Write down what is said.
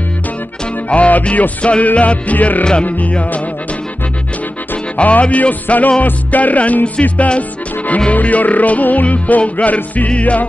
Adiós a la tierra mía, adiós a los carrancistas, murió Rodulfo García.